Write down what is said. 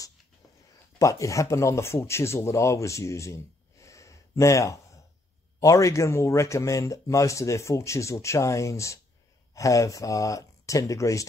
But it happened on the full chisel that I was using. Now, Oregon will recommend most of their full chisel chains have 10 degrees.